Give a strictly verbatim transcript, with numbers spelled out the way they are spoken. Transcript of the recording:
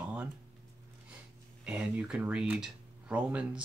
John, and you can read Romans.